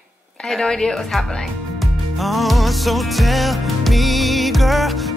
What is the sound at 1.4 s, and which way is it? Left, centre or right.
Music, centre.